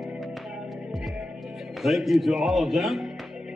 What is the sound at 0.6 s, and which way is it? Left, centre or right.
Music, centre.